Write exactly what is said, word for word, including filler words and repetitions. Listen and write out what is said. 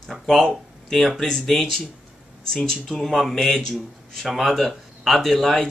A qual tem a presidente, se intitula uma médium, chamada Adelaide.